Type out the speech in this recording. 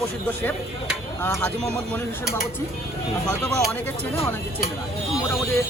প্রসিদ্ধ শেফ হাজী মোহাম্মদ মনির হোসেন বাবুর্চি। হয়তো বা অনেকে চেনে, অনেকে চেনে না, কিন্তু মোটামুটি।